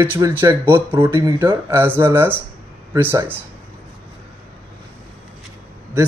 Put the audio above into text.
Which will check both Protimeter as well as Precise. This